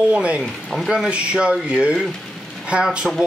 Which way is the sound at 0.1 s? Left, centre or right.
Centre.